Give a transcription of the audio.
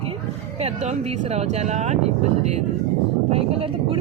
పెద్దోళ్ళని తీసుకురావచ్చు, ఎలాంటి ఇబ్బంది లేదు. పైకి గుడి.